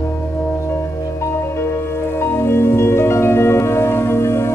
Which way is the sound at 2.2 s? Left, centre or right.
Left.